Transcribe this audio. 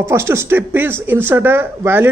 First step is insert a valid